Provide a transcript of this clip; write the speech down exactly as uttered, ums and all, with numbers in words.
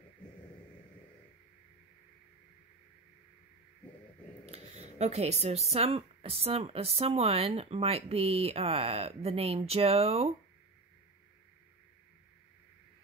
Okay, so some, some, someone might be uh, the name Joe.